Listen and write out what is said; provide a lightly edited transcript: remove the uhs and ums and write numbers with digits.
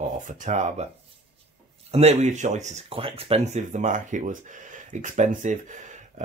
or Futaba. And they were your choices. Quite expensive. The market was expensive.